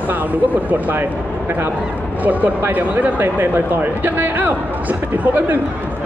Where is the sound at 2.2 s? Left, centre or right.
Right.